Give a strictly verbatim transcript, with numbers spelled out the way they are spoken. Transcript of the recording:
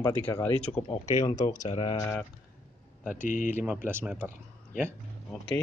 Tiga kali cukup oke untuk jarak tadi lima belas meter ya. Oke.